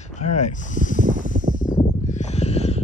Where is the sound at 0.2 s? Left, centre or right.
Left.